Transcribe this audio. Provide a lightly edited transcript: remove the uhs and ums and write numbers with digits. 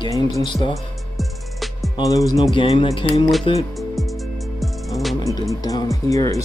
Games and stuff. Oh, there was no game that came with it. And then down here is